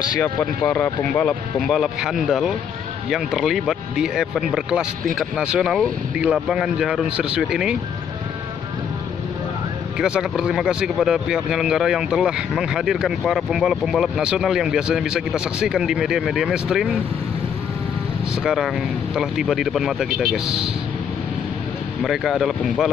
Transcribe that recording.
Persiapan para pembalap-pembalap handal yang terlibat di event berkelas tingkat nasional di lapangan Jaharun Sirkuit ini. Kita sangat berterima kasih kepada pihak penyelenggara yang telah menghadirkan para pembalap-pembalap nasional yang biasanya bisa kita saksikan di media-media mainstream. Sekarang telah tiba di depan mata kita, guys. Mereka adalah pembalap.